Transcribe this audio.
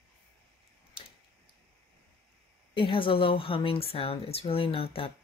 It has a low humming sound. It's really not that